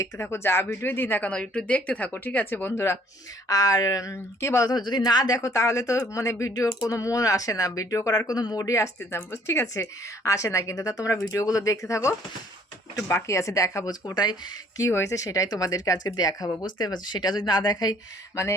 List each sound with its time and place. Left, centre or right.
0.0 s speech: left
1.3 s speech: centre; by 3.0 s left
3.5 s speech: left
4.7 s speech: left
8.3 s speech: left
9.0 s speech: left
10.2 s speech: left
11.1 s speech: left
14.8 s speech: left